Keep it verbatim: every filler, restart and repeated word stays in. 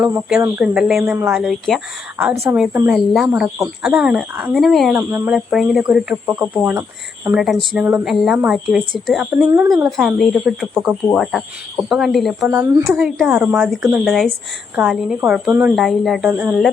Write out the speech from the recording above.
ഒക്കെ നമുക്കുണ്ടല്ലേ എന്ന് നമ്മൾ ആലോചിക്കുക. ആ ഒരു സമയത്ത് നമ്മളെല്ലാം മറക്കും. അതാണ്, അങ്ങനെ വേണം. നമ്മൾ എപ്പോഴെങ്കിലുമൊക്കെ ഒരു ട്രിപ്പൊക്കെ പോകണം, നമ്മുടെ ടെൻഷനുകളും എല്ലാം മാറ്റി വെച്ചിട്ട്. അപ്പം നിങ്ങൾ നിങ്ങളുടെ ഫാമിലിയിലൊക്കെ ട്രിപ്പൊക്കെ പോവാട്ടോ. ഒപ്പം കണ്ടില്ലേ, ഇപ്പം നന്നായിട്ട് അർമാദിക്കുന്നുണ്ട് ഗൈസ്. കാലിന് കുഴപ്പമൊന്നും ഉണ്ടായില്ല കേട്ടോ. നല്ല.